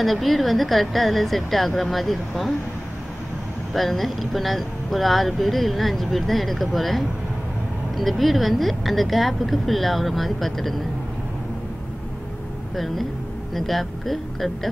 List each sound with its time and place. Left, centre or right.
0.0 s speech: centre
3.7 s speech: centre
12.7 s speech: centre